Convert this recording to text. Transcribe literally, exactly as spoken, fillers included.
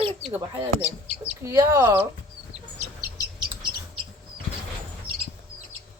찍어봐, 하얀색. 귀여워.